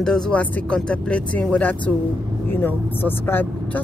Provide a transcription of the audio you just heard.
Those who are still contemplating whether to, you know, subscribe, just